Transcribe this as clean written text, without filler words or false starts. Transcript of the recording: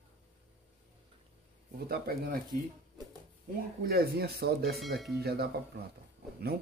Eu vou estar pegando aqui uma colherzinha só dessa daqui, já dá pra planta. Não.